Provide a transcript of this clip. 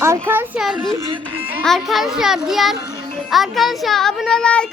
Arkadaşlar abone like.